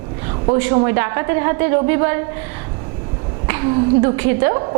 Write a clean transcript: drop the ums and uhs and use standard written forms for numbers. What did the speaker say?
ওই সময় ডাকাতের হাতে রবিবার দুঃখিত।